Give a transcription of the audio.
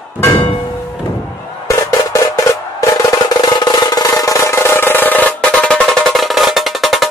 (no speech)